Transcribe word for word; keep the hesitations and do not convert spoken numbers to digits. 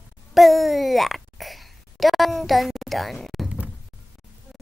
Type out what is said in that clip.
Black. Done, done, done.